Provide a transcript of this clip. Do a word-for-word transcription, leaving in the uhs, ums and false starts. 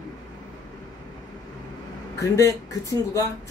그런데 그 친구가.